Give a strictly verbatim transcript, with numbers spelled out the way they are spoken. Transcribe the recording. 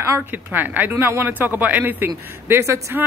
Orchid plant. I do not want to talk about anything. There's a time.